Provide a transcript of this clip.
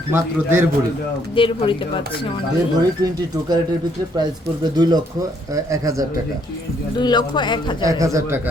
মাত্র 1.5 ভরি। 1.5 ভরিতে পাচ্ছে অনলি। 1.5 ভরি 22 ক্যারেটের ভিতরে প্রাইস পড়বে 2,01,000 টাকা। 2,01,000। 1,000 টাকা।